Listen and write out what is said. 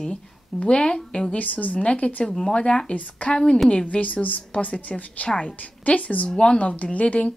Where a rhesus negative mother is carrying a rhesus positive child. This is one of the leading